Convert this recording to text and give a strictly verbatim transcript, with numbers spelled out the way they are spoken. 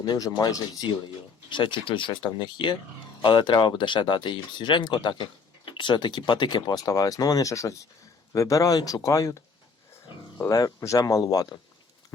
Вони вже майже з'їли його. Ще чуть-чуть щось там в них є, але треба буде ще дати їм свіженько, так як тут ще такі патики пооставались. Ну, вони ще щось вибирають, шукають, але вже малувато.